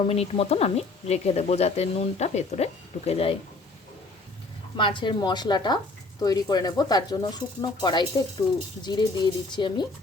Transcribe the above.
Minute মতন আমি রেখে দেবো, যাতে নুনটা ভেতরে ঢুকে যায়। মাছের মশলাটা তৈরি করে নেব। তার জন্য শুকনো কড়াইতে একটু জিরে দিয়ে দিচ্ছি আমি।